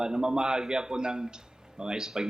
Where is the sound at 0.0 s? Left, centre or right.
Right.